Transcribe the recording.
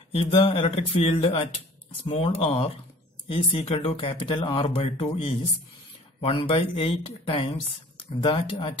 If the electric field at small r is equal to capital R by 2 is 1 by 8 times that at